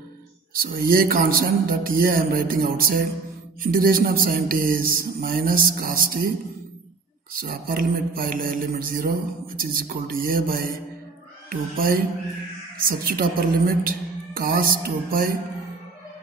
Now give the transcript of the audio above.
So a constant, that a I am writing outside. Integration of sin t is minus cos t. So upper limit pi, lower limit 0, which is equal to a by 2 pi. Substitute upper limit cos 2 pi.